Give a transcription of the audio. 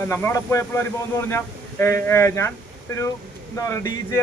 നമ്മളവിടെ പോയപ്പോൾ അനുഭവം എന്ന് പറഞ്ഞാൽ ഞാൻ ഒരു എന്താ പറയുക DJ.